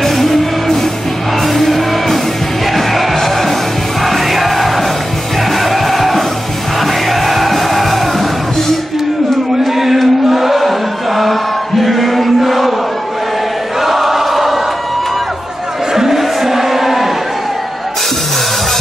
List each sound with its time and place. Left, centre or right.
0.0 s music: centre
9.8 s chant: centre
13.7 s choir: centre
15.9 s a sound: centre